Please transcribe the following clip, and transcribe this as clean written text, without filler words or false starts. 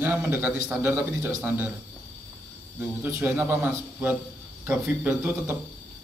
Mendekati standar tapi tidak standar. Tuh, tujuannya apa, Mas? Buat gap V-belt itu tetap.